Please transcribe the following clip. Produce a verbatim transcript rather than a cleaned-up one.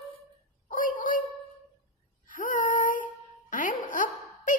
Oink, oink. Hi, I'm a pig.